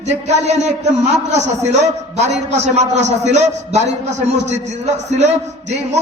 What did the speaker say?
যে কালিয়ানে একটা মাদ্রাসা ছিল, বাড়ির পাশে মাদ্রাসা ছিল, বাড়ির পাশে মসজিদ ছিল, যে।